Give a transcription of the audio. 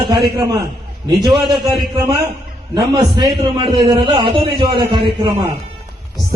ಕಾರ್ಯಕ್ರಮ ನಿಜವಾದ ಕಾರ್ಯಕ್ರಮ. ನಮ್ಮ ಸ್ನೇಹಿತರು ಮಾಡ್ತಾ ಇದಾರಲ್ಲ, ಅದು ನಿಜವಾದ ಕಾರ್ಯಕ್ರಮ.